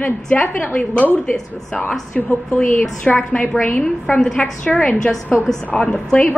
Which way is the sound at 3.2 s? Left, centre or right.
Left.